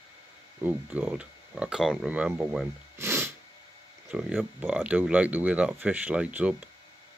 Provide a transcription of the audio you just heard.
Oh God, I can't remember when. So yep, but I do like the way that fish lights up.